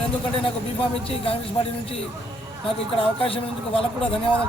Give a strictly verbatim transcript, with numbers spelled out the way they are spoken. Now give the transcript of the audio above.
ఎందుకంటే నాకు బీఫామ్ ఇచ్చి కాంగ్రెస్ పార్టీ నుంచి నాకు ఇక్కడ అవకాశం ఇచ్చినందుకు వాళ్ళకు కూడా ధన్యవాదాలు.